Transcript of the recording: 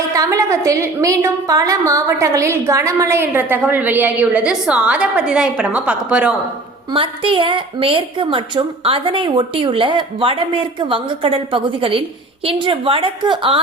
தமிழகத்தில் மீண்டும் பல மாவட்டங்களில் கனமழை என்ற தகவல் வெளியாகியுள்ளது. ஸோ அதை பற்றி தான் இப்போ நம்ம பார்க்க போகிறோம். மத்திய மேற்கு மற்றும் அதனை ஒட்டியுள்ள வடமேற்கு வங்கக்கடல் பகுதிகளில் இன்று வடக்கு